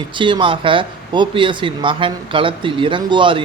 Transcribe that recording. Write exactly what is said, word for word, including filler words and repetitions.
நிச்சயமாக ஓபிஎஸ்ஸின் மகன் களத்தில் இறங்குவார்.